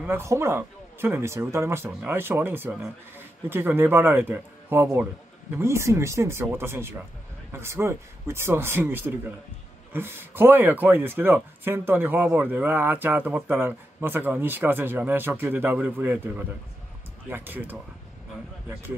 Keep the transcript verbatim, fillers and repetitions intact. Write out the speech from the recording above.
なんかホームラン、去年でしたよ、打たれましたもんね。相性悪いんですよね。で、結構粘られて、フォアボール。でもいいスイングしてるんですよ、太田選手が。なんかすごい打ちそうなスイングしてるから。怖いは怖いですけど、先頭にフォアボールで、うわーちゃーと思ったら、まさかの西川選手がね、初球でダブルプレーということで。野球とは。ね、野球。